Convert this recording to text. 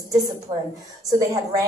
Discipline. So they had ran.